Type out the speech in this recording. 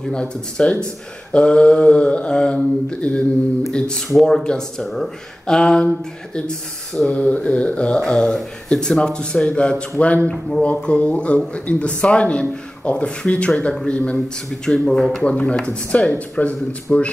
United States and in its war against terror. And it's enough to say that when Morocco, in the signing of the free trade agreement between Morocco and the United States, President Bush